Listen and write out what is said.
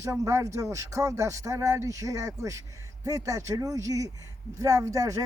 Bardzo szkoda, starali się jakoś pytać ludzi, prawda, że.